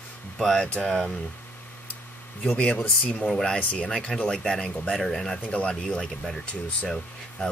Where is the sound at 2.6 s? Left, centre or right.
Left.